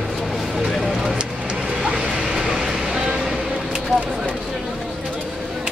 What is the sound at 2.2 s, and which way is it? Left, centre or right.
Vehicle, centre.